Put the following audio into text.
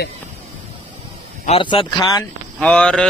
अरशद खान और।